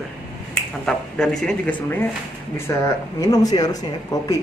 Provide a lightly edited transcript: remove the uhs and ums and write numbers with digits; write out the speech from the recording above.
Mantap. Dan di sini juga sebenarnya bisa minum sih harusnya ya, kopi.